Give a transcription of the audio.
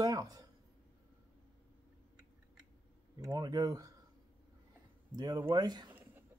South. You want to go the other way?